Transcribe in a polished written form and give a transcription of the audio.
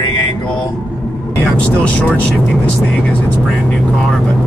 Angle. Yeah, I'm still short shifting this thing as it's a brand new car, but